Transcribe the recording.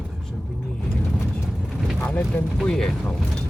Żeby nie jechać. Ale ten pojechał.